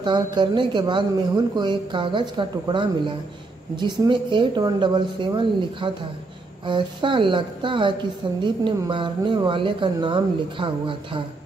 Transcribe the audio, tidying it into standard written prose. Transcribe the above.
पड़ताल करने के बाद मेहुल को एक कागज का टुकड़ा मिला जिसमें 8177 लिखा था। ऐसा लगता है कि संदीप ने मारने वाले का नाम लिखा हुआ था।